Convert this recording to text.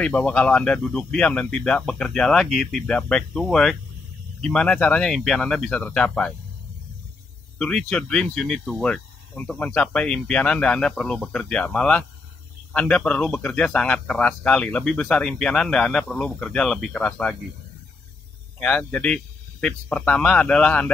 Bahwa kalau Anda duduk diam dan tidak bekerja lagi, tidak back to work, gimana caranya impian Anda bisa tercapai? To reach your dreams, you need to work. Untuk mencapai impian Anda, Anda perlu bekerja. Malah Anda perlu bekerja sangat keras sekali. Lebih besar impian Anda, Anda perlu bekerja lebih keras lagi. Ya, jadi tips pertama adalah Anda